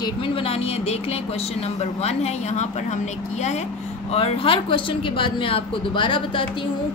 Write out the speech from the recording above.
Statement बनानी है। देख लें, क्वेश्चन नंबर 1 है, यहाँ पर हमने किया है और हर क्वेश्चन के बाद मैं आपको दोबारा बताती हूँ।